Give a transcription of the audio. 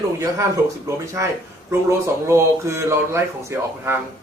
ลงเยอะ5โล10โลไม่ใช่ ลงโล2โลคือเราไล่ของเสียออกทาง